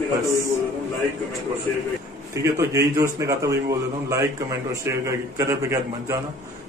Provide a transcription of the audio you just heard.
बस like comment और share कर, ठीक है। तो यही जो उसने कहा था वही मैं बोल देता हूँ, लाइक कमेंट और शेयर करे बगैर मत जाना।